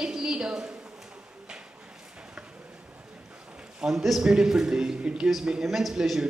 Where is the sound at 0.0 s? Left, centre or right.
Centre.